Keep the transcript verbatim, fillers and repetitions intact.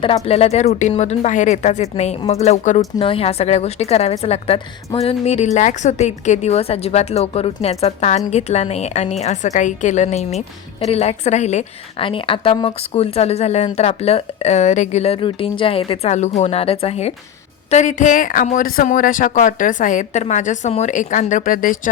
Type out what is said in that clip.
तर आपल्याला त्या रुटीनमधून बाहेर येताच येत नाही. मग लवकर उठणं ह्या सगळ्या गोष्टी कराव्याच लागतात. म्हणून मी रिलॅक्स होते इतके दिवस, अजिबात लवकर उठण्याचा ताण घेतला नाही आणि असं काही केलं नाही, मी रिलॅक्स राहिले. आणि आता मग स्कूल चालू झाल्यानंतर आपलं रेग्युलर रुटीन जे आहे ते चालू होणारच आहे. तर इथे आमोरसमोर अशा क्वार्टर्स आहेत. तर माझ्यासमोर एक आंध्र प्रदेशच्या.